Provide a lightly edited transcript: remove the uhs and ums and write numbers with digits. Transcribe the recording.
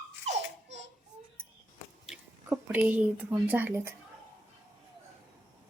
कपडेही धुवून झालेत.